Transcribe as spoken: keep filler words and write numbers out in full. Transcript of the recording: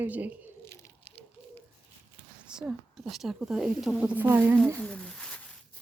Sevecek. Arkadaşlar, bu da erik topladı Fahriye anne.